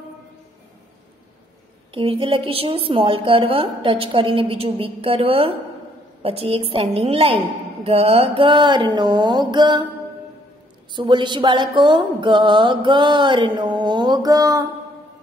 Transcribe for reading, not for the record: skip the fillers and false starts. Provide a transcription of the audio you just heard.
કેવી રીતે લખીશું? Small curve, touch કરીને બીજું બિગ કર્વ, પછી એક સ્ટેન્ડિંગ લાઈન. ગ ઘરનો ગ. શું બોલીશું બાળકો? ગ ઘરનો ગ.